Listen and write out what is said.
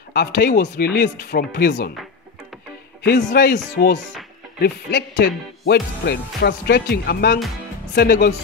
After he was released from prison. His rise was reflected widespread frustrating among Senegal's.